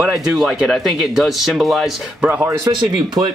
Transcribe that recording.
But I do like it. I think it does symbolize Bret Hart, especially if you put